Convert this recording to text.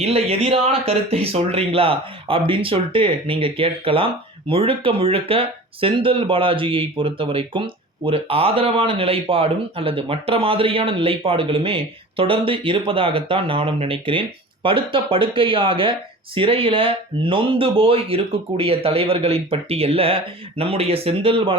இல்லை எதிரான கருத்தை சொல்றீங்களா அப்படின்னு சொல்லிட்டு நீங்க கேட்கலாம். முழுக்க முழுக்க செந்தில் பாலாஜியை பொறுத்த வரைக்கும் ஒரு ஆதரவான நிலைப்பாடும் அல்லது மற்ற மாதிரியான நிலைப்பாடுகளுமே தொடர்ந்து இருப்பதாகத்தான் நானும் நினைக்கிறேன். படுத்த படுக்கையாக சிறையில நொந்து போய் இருக்கக்கூடிய தலைவர்களின் பட்டியல்ல நம்முடைய செந்தில்.